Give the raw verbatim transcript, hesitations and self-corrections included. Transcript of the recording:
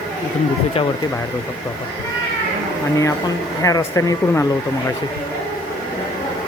इथून गुफेच्या वरती बाहेर जाऊ शकतो आपण. आणि आपण ह्या रस्त्याने इकडून आलो होतो मगाशी.